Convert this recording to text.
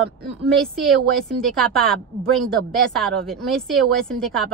M eseye wè si m te kapab bring the best out of it. M eseye wè si m te kapab.